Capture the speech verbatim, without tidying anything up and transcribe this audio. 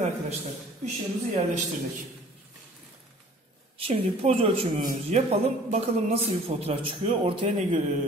Arkadaşlar, ışığımızı yerleştirdik. Şimdi poz ölçümümüzü yapalım. Bakalım nasıl bir fotoğraf çıkıyor. Ortaya ne